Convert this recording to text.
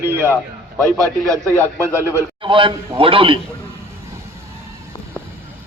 आणि भाई पाटील यांचंही आगमन झाले. वन वडवली.